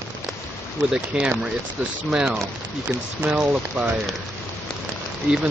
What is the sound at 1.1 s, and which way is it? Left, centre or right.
Speech, centre.